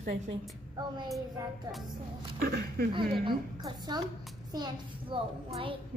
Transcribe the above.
I think. Oh, maybe that does sand. I don't know, because some sand float, right?